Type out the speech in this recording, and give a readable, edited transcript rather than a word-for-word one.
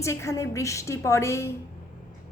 যেখানে বৃষ্টি পড়ে।